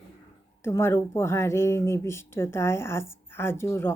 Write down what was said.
তোমার উপহারের নিবিষ্টতায় আজও।